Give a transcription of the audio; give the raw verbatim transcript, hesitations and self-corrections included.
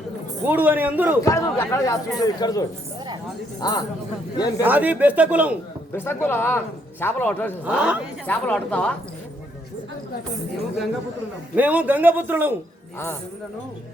గూడు అని అందరూ. ఇక్కడ చూడు, అక్కడ కాదు, చూడు, ఇక్కడ చూడు. ఆ, ఏం పేరు? అది బెస్త కులం. బిసకులా? చేపలు పట్ట చేపలు పడతావా? మేము గంగపుత్రులం. ఆ.